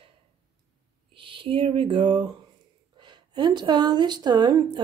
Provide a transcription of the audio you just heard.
Here we go. And this time